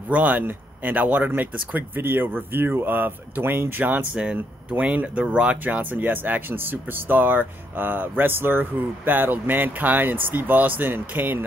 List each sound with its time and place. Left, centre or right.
0.1 s speech: centre